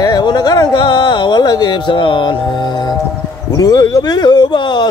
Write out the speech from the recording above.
Una qaranka wala geebsadaan.